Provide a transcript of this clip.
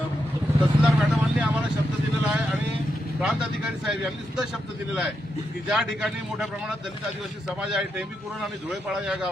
तहसीलदार मॅडमांनी आम्हाला शब्द दिलेला आहे आणि प्रांत अधिकारी साहेब यांनी सुद्धा शब्द दिलेला आहे की ज्या ठिकाणी मोठ्या प्रमाणात दलित आदिवासी समाज आहे, टेंभीकुरण आणि धुळेपाडा या गावात.